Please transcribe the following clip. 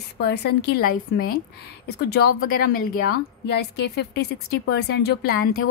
इस पर्सन की लाइफ में इसको जॉब वगैरह मिल गया या इसके 50-60% जो प्लान थे।